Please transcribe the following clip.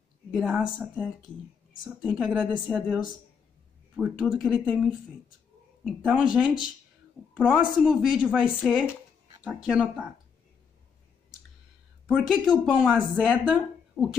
Graça até aqui. Só tenho que agradecer a Deus por tudo que Ele tem me feito. Então, gente, o próximo vídeo vai ser, tá aqui anotado. Por que que o pão azeda? O que